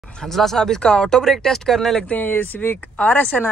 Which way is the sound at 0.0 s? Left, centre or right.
Centre.